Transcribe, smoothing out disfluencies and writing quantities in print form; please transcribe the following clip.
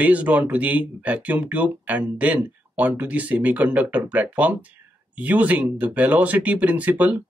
Placed onto the vacuum tube and then onto the semiconductor platform using the velocity principle.